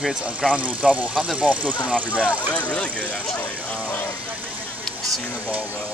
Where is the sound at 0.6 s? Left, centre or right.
Right.